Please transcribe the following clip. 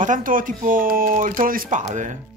Ma tanto tipo il Trono di Spade.